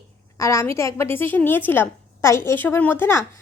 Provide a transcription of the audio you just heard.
আর আমি তো একবার ডিসিশন নিয়েছিলাম, তাই এসবের মধ্যে না।